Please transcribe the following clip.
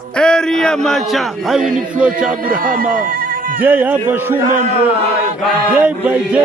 Area macha, I will flow Abrahama. Day have a shumendro. Day by day.